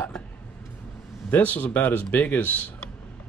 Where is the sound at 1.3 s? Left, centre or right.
Left.